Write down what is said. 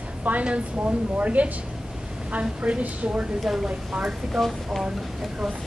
Finance, loan, mortgage. I'm pretty sure these are like articles on across.